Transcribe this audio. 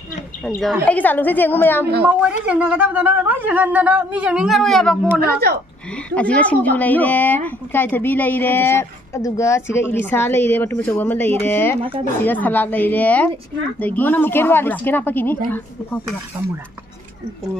ꯑꯗꯣ ꯑꯩꯒꯤ ꯆꯥꯂꯨꯛꯁꯦ ꯌꯦꯡꯉꯨ ꯃꯌꯥꯝ꯫ ꯃꯧ ꯑꯣꯏꯔꯦ ꯌꯦꯡꯅꯒꯗꯕꯗꯣ ꯅꯪꯅ ꯂꯣꯏ ꯌꯦꯡꯍꯟꯗꯅ ꯃꯤ ꯌꯦꯡꯅꯤꯡꯉꯔꯣꯏ ꯍꯥꯏꯕ ꯀꯣꯟꯅ꯫ ꯑꯁꯤꯒ ꯁꯤꯡꯖꯨ ꯂꯩꯔꯦ, ꯏꯀꯥꯏꯊꯕꯤ ꯂꯩꯔꯦ, ꯑꯗꯨꯒ ꯁꯤꯒ ꯏꯂꯤꯁꯥ ꯂꯩꯔꯦ, ꯃꯇꯨꯝ ꯑꯆꯧꯕ ꯑꯃ ꯂꯩꯔꯦ, ꯁꯤꯒ ꯁꯂꯥꯗ ꯂꯩꯔꯦ, ꯑꯗꯒꯤ ꯆꯤꯀꯦꯟ ꯋꯥꯠꯂꯤ, ꯆꯤꯀꯦꯟ ꯍꯥꯞꯄꯛꯈꯤꯅꯤ꯫